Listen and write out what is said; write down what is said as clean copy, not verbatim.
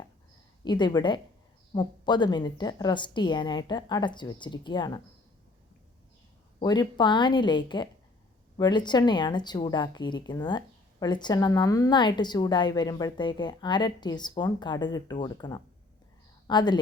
ഇതിവിടെ 30 minute rest ചെയ്യാനായിട്ട് അടച്ചു വച്ചിരിക്കുകയാണ്. ഒരു പാനിലേക്ക് വെളിച്ചെണ്ണയാണ് ചൂടാക്കിയിരിക്കുന്നത്. വെളിച്ചെണ്ണ നന്നായിട്ട് ചൂടായി വരുമ്പോഴത്തേക്ക് അര ടീസ്പൂൺ കടുക് ഇട്ട് കൊടുക്കണം. അതിൽ.